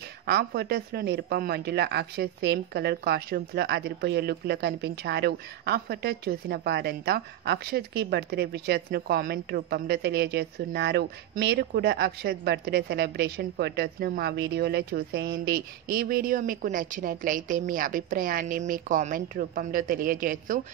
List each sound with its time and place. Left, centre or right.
0.3 s speech: right